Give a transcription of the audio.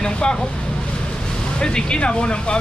200块，彼一斤也无200。